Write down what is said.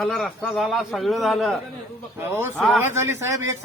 झालं, रस्ता झाला, सगळं झालं. अहो, सुरुवात झाली साहेब एक.